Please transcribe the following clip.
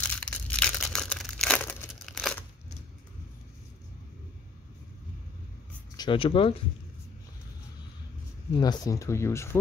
Charjabug. Nothing too useful.